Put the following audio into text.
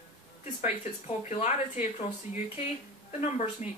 Despite its popularity across the UK, the numbers make